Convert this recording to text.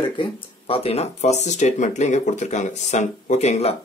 இருக்கு பாத்தீங்கன்னா ஃபர்ஸ்ட் ஸ்டேட்மெண்ட்ல இங்க கொடுத்திருக்காங்க சன். ஓகேங்களா?